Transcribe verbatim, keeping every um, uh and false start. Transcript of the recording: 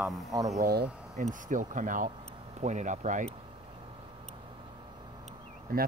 Um, on a roll and still come out pointed upright. And that's